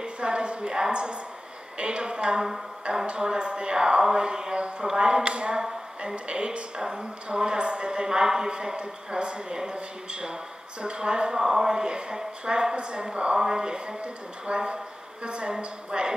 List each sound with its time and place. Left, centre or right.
0.0 s a woman's voice: right
11.3 s a woman's voice: centre